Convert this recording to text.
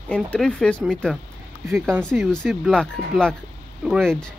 In three-phase meter, if you can see, you will see black, black, red.